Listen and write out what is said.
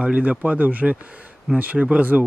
Ледопады уже начали образовываться.